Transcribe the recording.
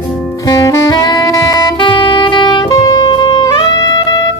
(no speech)